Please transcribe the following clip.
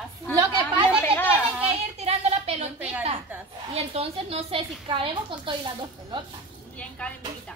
Lo que pasa es que tienen que ir tirando la pelotita. Y entonces no sé si cabemos con todas las dos pelotas. Bien caben, mijita.